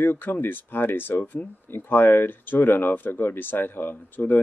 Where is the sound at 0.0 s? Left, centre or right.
Left.